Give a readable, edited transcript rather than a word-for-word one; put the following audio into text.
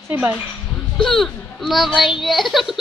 Say bye. Bye-bye.